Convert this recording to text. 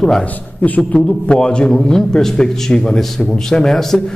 Isso tudo pode, em perspectiva nesse segundo semestre,